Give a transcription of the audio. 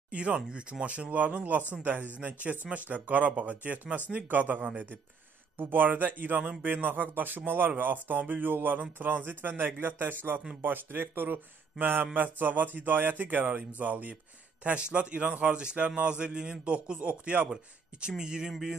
İran yük maşınlarının Laçın dəhlizindən keçməklə Qarabağa getməsini qadağan edib. Bu barədə İranın Beynəlxalq Daşımalar və Avtomobil Yollarının Tranzit və Nəqliyyat Təşkilatının baş direktoru Məhəmməd Cavad Hidayəti qərar imzalayıb. Təşkilat İran Xarici İşlər Nazirliyinin 9 oktyabr 2021-ci.